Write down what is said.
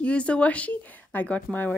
Use the washi. I got my